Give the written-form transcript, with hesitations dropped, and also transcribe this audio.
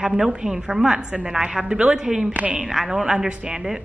Have no pain for months, and then I have debilitating pain. I don't understand it.